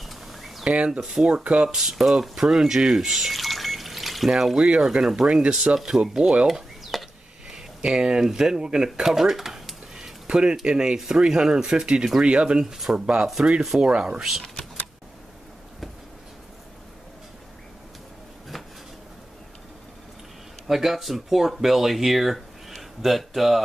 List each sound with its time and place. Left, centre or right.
0.0 s a sound: centre
0.7 s speech: right
1.7 s speech: centre
6.4 s a sound: centre
7.4 s speech: centre
12.5 s speech: centre
12.9 s speech: right
20.6 s speech: centre